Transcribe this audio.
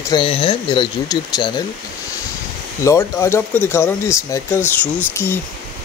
देख रहे हैं मेरा YouTube channel lot. आज आपको दिखा रहा हूँ जी स्नैकर्स शूज़ की।